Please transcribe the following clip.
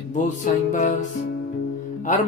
Bo'lsang bas.